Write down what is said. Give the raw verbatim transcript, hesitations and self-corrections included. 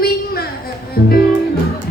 วิ่งมา